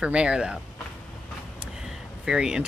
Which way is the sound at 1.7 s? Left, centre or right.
Centre.